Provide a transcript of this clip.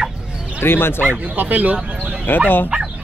3 months old. Yung papel, oh. Ano to?